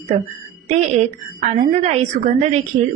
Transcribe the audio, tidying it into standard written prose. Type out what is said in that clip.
ते एक आनंददायी सुगंध देखील.